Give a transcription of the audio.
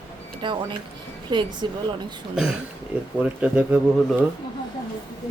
এটা অনেক ফ্লেক্সিবল, অনেক সুন্দর। এর পরেরটা দেখাবো হলো।